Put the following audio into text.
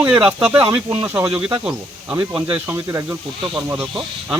এই রাস্তাতে আমি পূর্ণ সহযোগিতা করব। আমি পঞ্চায়েত সমিতির একজন পূর্ত কর্মাধ্যক্ষ। আমি।